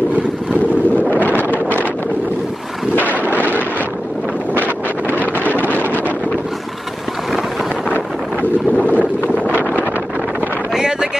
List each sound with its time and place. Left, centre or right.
1.3 s wind noise: right
3.1 s a sound: left
5.0 s wind noise: right
5.6 s wind noise: right
8.7 s boat: left
10.7 s vehicle: right